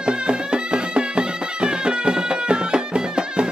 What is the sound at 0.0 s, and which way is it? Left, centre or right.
Music, right.